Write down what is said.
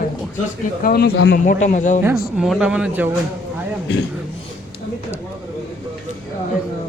Cake ખાવાનું છે? આમાં મોટામાં જવાનું. હે, મોટામાં જ જવું હોય.